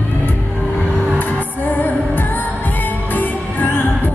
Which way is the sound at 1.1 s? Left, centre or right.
Left.